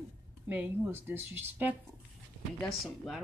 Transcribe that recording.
Man, you was disrespectful. And that's something I